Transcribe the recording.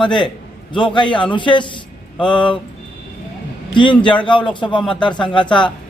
मध्ये जो काही अनुशेष 3 जळगाव लोकसभा मतदारसंघाचा.